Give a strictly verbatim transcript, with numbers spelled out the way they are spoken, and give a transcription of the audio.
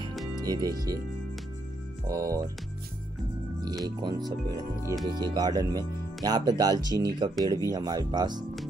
ये देखिए, और ये कौन सा पेड़ है, ये देखिए गार्डन में यहाँ पे दालचीनी का पेड़ भी हमारे पास।